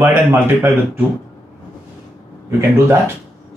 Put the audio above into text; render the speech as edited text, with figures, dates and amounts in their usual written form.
Divide and multiply with 2. You can do that.